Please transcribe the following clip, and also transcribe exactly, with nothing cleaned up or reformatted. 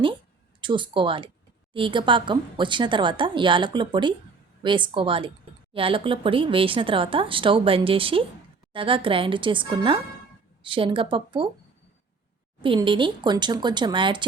చూసుకోవాలి. తీగపాకం వచ్చిన తర్వాత యాలకుల పొడి వేసుకోవాలి. యాలకుల పొడి వేసిన తర్వాత స్టవ్ బంద్ చేసి మెత్తగా గ్రైండ్ చేసుకున్న శనగపప్పు పిండిని కొంచెం కొంచెం యాడ్.